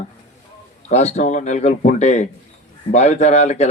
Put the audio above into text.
రాష్ట్రంలో నెలకొల్పుకుంటే భావితరాలకి.